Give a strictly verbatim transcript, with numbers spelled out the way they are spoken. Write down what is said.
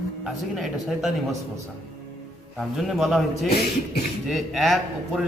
আছে কি না? এটা শয়তানি ওয়াসওয়াসা। তার জন্য বলা হয়েছে যে এক অপরের।